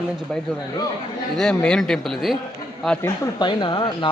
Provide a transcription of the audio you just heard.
నుంచి బయట చూడండి, ఇదే మెయిన్ టెంపుల్ ఇది. ఆ టెంపుల్ పైన.